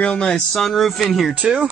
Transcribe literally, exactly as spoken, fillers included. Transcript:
Real nice sunroof in here too.